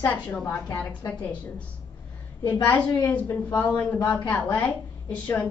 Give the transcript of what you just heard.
Exceptional Bobcat expectations. The advisory has been following the Bobcat way, is showing.